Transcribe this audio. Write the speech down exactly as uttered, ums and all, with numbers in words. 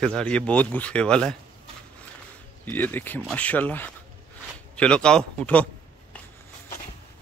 ये बहुत गुस्से वाला है। ये देखिए माशाल्लाह। चलो काओ उठो।